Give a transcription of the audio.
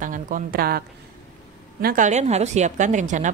Tangan kontrak. Nah, kalian harus siapkan rencana.